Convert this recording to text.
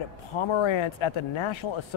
Pomerantz at the National